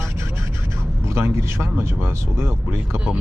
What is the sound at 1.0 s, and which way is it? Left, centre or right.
Speech, right.